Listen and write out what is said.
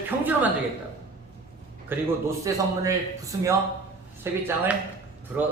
평지로 만들겠다고. 그리고 놋쇠 성문을 부수며 쇠빗장을